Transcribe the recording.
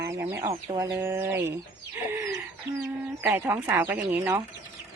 ยังไม่ออกตัวเลย ไก่ท้องสาวก็อย่างนี้เนาะ